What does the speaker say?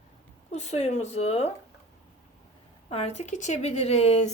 Bu suyumuzu artık içebiliriz.